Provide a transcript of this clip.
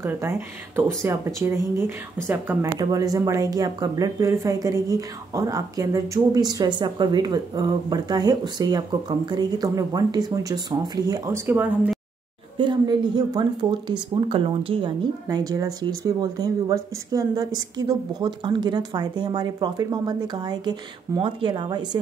करता है, तो उससे आप बचे रहेंगे। उससे आपका मेटाबॉलिज्म बढ़ाएगी, आपका ब्लड प्योरीफाई करेगी और आपके अंदर जो भी स्ट्रेस है, आपका वेट बढ़ता है, उससे ही आपको कम करेगी। तो हमने 1 टीस्पून जो सौंफ ली है और उसके बाद फिर हमने ली है 1/4 टीस्पून कलौंजी यानी नाइजेला सीड्स भी बोलते हैं व्यूवर्स। इसके अंदर इसकी तो बहुत अनगिनत फ़ायदे हैं। हमारे प्रॉफिट मोहम्मद ने कहा है कि मौत के अलावा इसे